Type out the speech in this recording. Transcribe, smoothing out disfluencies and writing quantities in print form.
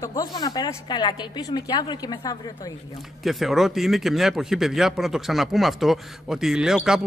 Τον κόσμο να περάσει καλά και ελπίζουμε και αύριο και μεθαύριο το ίδιο. Και θεωρώ ότι είναι και μια εποχή, παιδιά, που να το ξαναπούμε αυτό, ότι λέω κάπου.